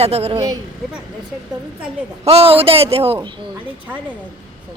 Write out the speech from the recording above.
आता बरोबर. हे बघ, दर्शन करून चालले जा. हो, उद्या येते हो. आणि छान आहे.